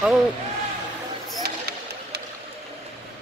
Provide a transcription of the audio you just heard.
Oh.